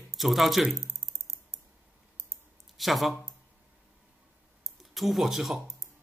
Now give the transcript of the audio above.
走到这里，下方突破之后。